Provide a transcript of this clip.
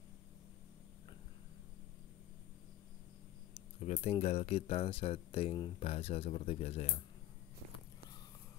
Oke, tinggal kita setting bahasa seperti biasa ya.